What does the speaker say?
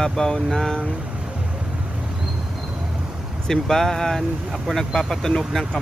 Ibabaw ng simbahan. Ako nagpapatunog ng